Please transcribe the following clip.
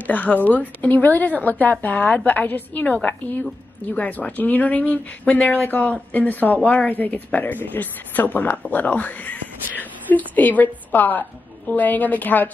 The hose, and he really doesn't look that bad, but I just, you know, you guys watching, you know what I mean? When they're like all in the salt water, I think it's better to just soap them up a little. His favorite spot, laying on the couch.